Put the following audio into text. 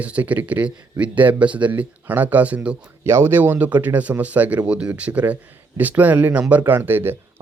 ಸೊಸೆ ಕಿರಿಕಿರಿ, ವಿದ್ಯಾಭ್ಯಾಸದಲ್ಲಿ, ಹಣಕಾಸಿಂದು ಯಾವುದೇ ಒಂದು ಕಠಿಣ ಸಮಸ್ಯೆ ಆಗಿರ್ಬೋದು ವೀಕ್ಷಕರೇ, ಡಿಸ್ಪ್ಲೇನಲ್ಲಿ ನಂಬರ್ ಕಾಣ್ತಾ ಇದೆ.